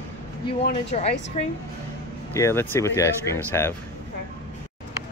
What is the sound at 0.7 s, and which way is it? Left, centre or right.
Speech, left.